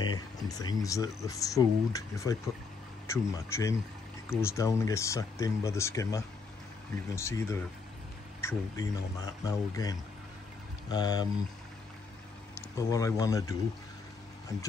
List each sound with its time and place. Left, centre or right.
0.0 s speech: centre
12.5 s speech: centre